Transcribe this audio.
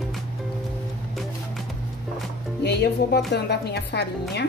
E aí eu vou botando a minha farinha.